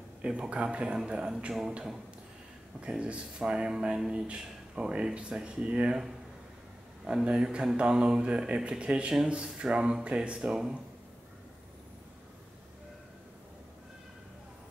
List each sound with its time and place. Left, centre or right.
0.2 s speech: centre
2.8 s speech: centre